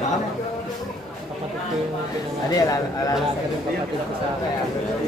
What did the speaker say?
Kapatid ko yung Ano yan, alala yung kapatid ko sa akin.